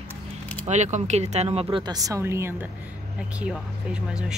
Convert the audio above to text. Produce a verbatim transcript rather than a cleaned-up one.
Olha como que ele tá numa brotação linda. Aqui, ó, fez mais uns